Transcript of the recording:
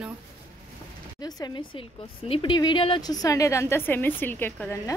ఇది semi silk వస్తుంది. ఇప్పుడు ఈ వీడియోలో చూస్తుండే ఇదంతా సెమీ సిల్కే కదండి?